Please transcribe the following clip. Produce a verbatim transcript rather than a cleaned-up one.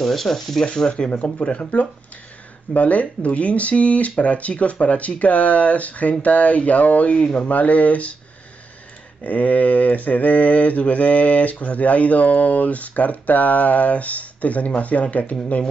Todo eso, las típicas figuras que yo me compro, por ejemplo, ¿vale? Doujinshis, para chicos, para chicas, hentai, yaoi, normales, eh, C Ds, D V Ds, cosas de idols, cartas, de animación, que aquí no hay mucho.